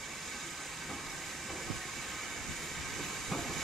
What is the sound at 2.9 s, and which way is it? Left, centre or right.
Train, centre.